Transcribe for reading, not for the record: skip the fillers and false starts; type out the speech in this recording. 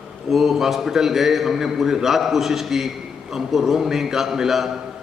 वो हॉस्पिटल गए, हमने पूरी रात कोशिश की, हमको रूम नहीं मिला।